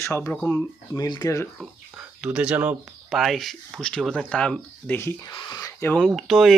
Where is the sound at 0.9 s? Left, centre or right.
Left.